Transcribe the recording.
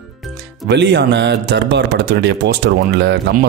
வெளியான தர்பார் படத்தினுடைய போஸ்டர் ஒன்றில் நம்ம